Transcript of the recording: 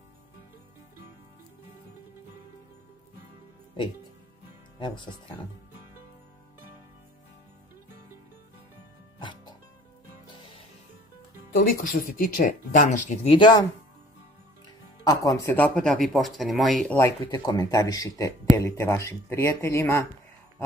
Vidite, evo sa strane. Eto. Toliko što se tiče današnjeg videa. Ako vam se dopada, vi, poštovani moji, lajkujte, komentarišite, delite vašim prijateljima.